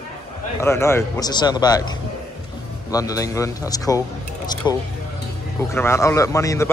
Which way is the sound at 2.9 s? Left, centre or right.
Centre.